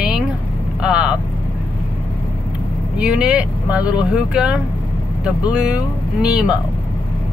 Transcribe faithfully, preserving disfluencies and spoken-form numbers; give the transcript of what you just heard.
Uh, unit, my little hookah, the Blue Nemo.